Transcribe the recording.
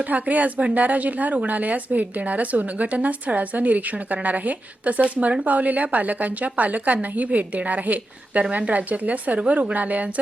ठाकरे आज भंडारा जिल्हा रुग्णालयास भेट देणार असून घटनास्थळाचं निरीक्षण करणार आहे. तसंच मरण पावलेल्या बालकांच्या पालकांनाही भेट देणार आहे. दरम्यान, राज्यातल्या सर्व रुग्णालयांचं.